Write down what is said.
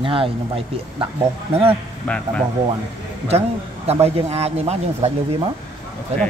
ហើយខ្ញុំវាយពាក្យដាក់បោះហ្នឹងណា ដាក់បោះវ័នអញ្ចឹងដើម្បីយើងអាចនេះមកយើង select លើវាមក។